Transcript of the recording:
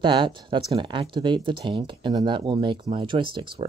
That's going to activate the tank, and then that will make my joysticks work.